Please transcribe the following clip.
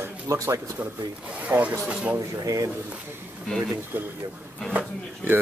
It looks like it's going to be August as long as your hand and everything's good with you. Yeah.